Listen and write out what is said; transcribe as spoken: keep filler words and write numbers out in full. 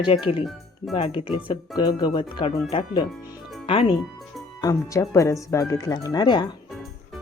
मजा केली. बागेतले सगळं गवत काढून टाकलं आणि आमच्या परसबागेत लागणाऱ्या.